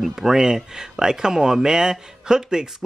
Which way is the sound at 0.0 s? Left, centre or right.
Centre.